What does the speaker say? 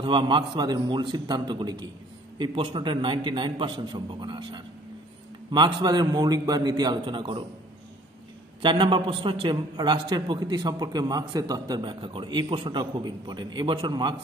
অথবা মার্ক্সবাদের মূল সিদ্ধান্তগুলি কি? এই প্রশ্নটার 99% সম্ভাবনা আসার। মার্ক্সবাদের মৌলিকবাদ নীতি আলোচনা করো। 4 নম্বর প্রশ্ন হচ্ছে রাষ্ট্রের প্রকৃতি সম্পর্কে মার্ক্সের তত্ত্বের ব্যাখ্যা করো। এই প্রশ্নটা খুব ইম্পর্টেন্ট। এবছর মার্কস